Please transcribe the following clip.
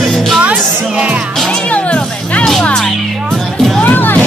Fun? Yeah, maybe a little bit, not a lot. More like.